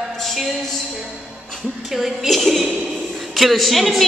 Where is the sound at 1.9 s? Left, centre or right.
Centre.